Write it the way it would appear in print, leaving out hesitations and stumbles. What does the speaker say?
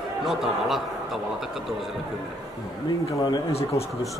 No tavalla tai toisella kyllä. No, minkälainen ensikosketus?